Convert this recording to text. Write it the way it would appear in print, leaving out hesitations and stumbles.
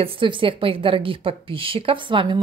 Приветствую всех моих дорогих подписчиков. С вами